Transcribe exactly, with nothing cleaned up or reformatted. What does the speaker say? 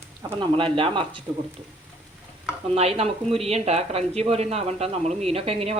അപ്പം നമ്മളെല്ലാം മറിച്ചിട്ട് കൊടുത്തു. നന്നായി നമുക്ക് മുരിയണ്ട, ക്രഞ്ചി പോലെ ഒന്നും ആവണ്ട. നമ്മൾ മീനൊക്കെ എങ്ങനെയാണ്.